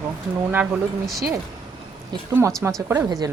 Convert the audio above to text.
নুন আর হলুদ মিশিয়ে একটু মচমচে করে ভেজে নেব।